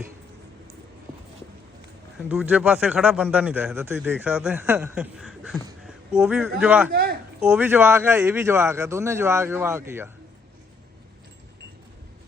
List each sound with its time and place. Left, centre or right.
2.1 s speech: centre
6.9 s speech: right
7.4 s speech: centre